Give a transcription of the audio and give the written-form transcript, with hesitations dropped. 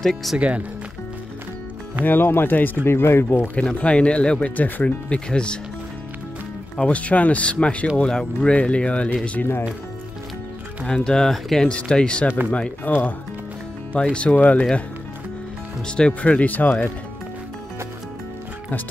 Sticks again. I think a lot of my days can be road walking. I'm playing it a little bit different because I was trying to smash it all out really early, as you know. And getting to day 7, mate. Oh, like you saw earlier, I'm still pretty tired. That's